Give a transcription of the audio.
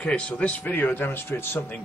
Okay, so this video demonstrates something